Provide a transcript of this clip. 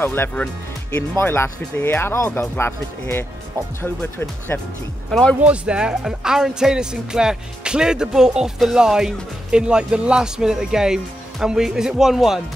Letheren in my last visit here and Argyle's last visit here, October 2017. And I was there, and Aaron Taylor-Sinclair cleared the ball off the line in like the last minute of the game, and we, is it 1-1?